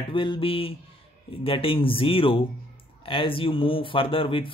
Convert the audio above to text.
Will be getting 0 as you move further with.